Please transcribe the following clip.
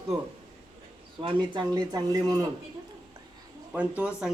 तो स्वामी चांगले चांगले म्हणून, पण तो.